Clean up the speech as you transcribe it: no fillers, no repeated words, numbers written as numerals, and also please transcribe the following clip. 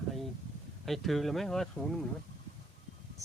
ให้ถือแล้วไหมว่าศูนย์ไหม